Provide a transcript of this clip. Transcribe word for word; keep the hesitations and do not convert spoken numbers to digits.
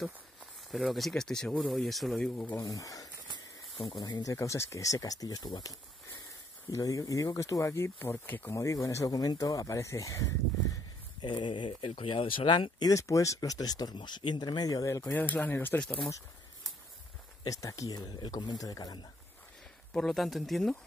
Pero lo que sí que estoy seguro, y eso lo digo con, con conocimiento de causa, es que ese castillo estuvo aquí. Y, lo digo, y digo que estuvo aquí porque, como digo, en ese documento aparece eh, el Collado de Solán y después los Tres Tormos. Y entre medio del Collado de Solán y los Tres Tormos está aquí el, el convento de Calanda. Por lo tanto, entiendo